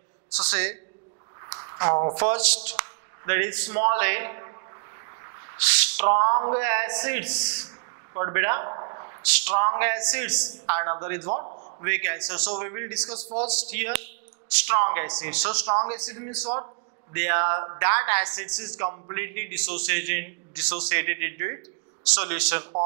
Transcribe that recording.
So say first, that is small a, strong acids. What beta? Strong acids, and another is what? Weak acid. So we will discuss first here strong acid. So strong acid means what? They are that acids is completely dissociated into its solution.